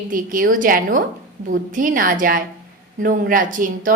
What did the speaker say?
দিকেও যেন বুদ্ধি না যায়। নোংরা চিন্তন।